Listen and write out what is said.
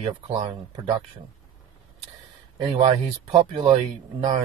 Of clone production. Anyway, he's popularly known.